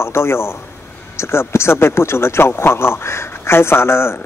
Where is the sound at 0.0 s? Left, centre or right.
Left.